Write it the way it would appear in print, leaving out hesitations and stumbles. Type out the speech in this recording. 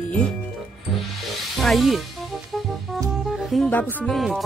Aí não dá pra subir muito.